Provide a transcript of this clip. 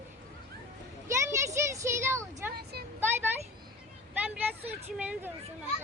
Yemyeşil şeyler alacağım. Bay bay. Ben biraz sonra çimene dönüşüyorum.